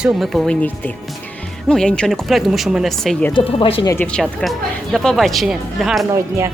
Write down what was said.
Все, ми повинні йти. Ну, я нічого не купляю, тому що в мене все є. До побачення, дівчатка. До побачення. Гарного дня.